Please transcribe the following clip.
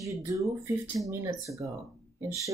You do 15 minutes ago? And she